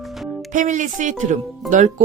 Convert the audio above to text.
패밀리 스위트룸, 넓고